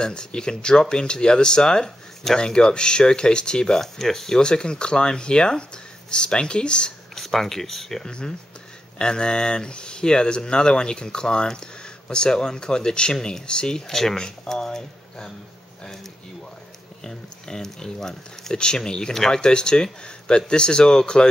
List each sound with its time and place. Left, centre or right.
0.0 s speech: left
3.8 s speech: centre; by 6.9 s left
7.2 s speech: centre
8.1 s speech: left